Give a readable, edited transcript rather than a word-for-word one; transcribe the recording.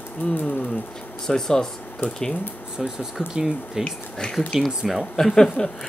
Soy sauce cooking. Soy sauce cooking taste, cooking smell.